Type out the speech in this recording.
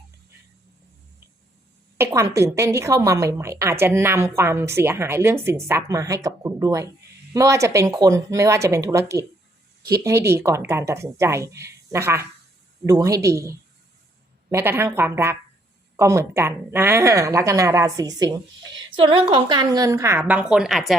ไอ้ความตื่นเต้นที่เข้ามาใหม่ ๆ อาจจะนำความเสียหายเรื่องสินทรัพย์มาให้กับคุณด้วย ไม่ว่าจะเป็นคนไม่ว่าจะเป็นธุรกิจ คิดให้ดีก่อนการตัดสินใจนะคะ ดูให้ดี แม้กระทั่งความรักก็เหมือนกันนะลัคนาราศีสิงห์ส่วนเรื่องของการเงินค่ะ บางคนอาจจะ